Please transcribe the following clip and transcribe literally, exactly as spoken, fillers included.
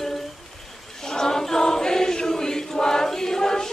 Chantant, réjouis-toi qui